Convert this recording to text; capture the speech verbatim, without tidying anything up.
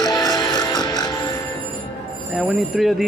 And we need three of these.